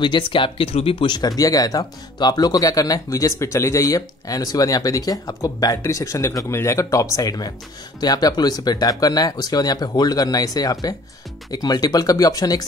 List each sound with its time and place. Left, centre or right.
0.0 s speech: left